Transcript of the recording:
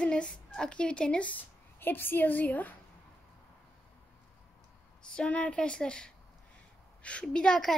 Aktiviteniz hepsi yazıyor. Sonra arkadaşlar şu bir daha.